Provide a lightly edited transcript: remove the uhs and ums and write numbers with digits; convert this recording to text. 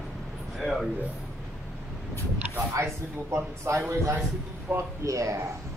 Hell yeah. The icicle fucking sideways icicle? Fuck yeah.